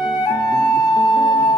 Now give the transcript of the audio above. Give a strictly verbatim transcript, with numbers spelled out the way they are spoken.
(no speech)